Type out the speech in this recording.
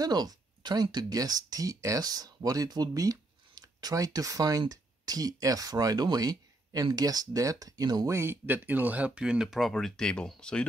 Instead of trying to guess TS, what it would be, try to find TF right away and guess that in a way that it'll help you in the property table. So you